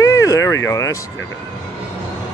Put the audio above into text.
There we go. That's good.